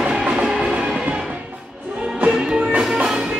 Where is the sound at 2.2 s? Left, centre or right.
Centre.